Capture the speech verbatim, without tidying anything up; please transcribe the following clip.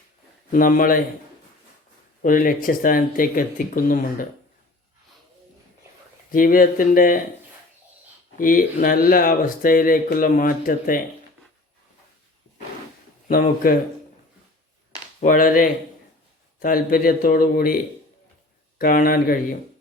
നമ്മളെ ഒരു ലക്ഷ്യസ്ഥാനത്തേക്ക് എത്തിക്കുന്നുമുണ്ട്. ജീവിതത്തിന്റെ ഈ നല്ല അവസ്ഥയിലേക്കുള്ള മാറ്റത്തെ നമുക്ക് വളരെ താല്പര്യത്തോടു കൂടി കാണാൻ കഴിയും.